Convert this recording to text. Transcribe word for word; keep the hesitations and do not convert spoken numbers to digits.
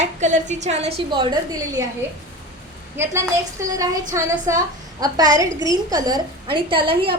Black कलरची छान अशी बॉर्डर दिलेली आहे. यातला नेक्स्ट कलर आहे छान असा parrot green colour आणि त्यालाही.